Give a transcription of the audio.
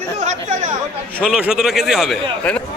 16-17 KG হবে, তাই না?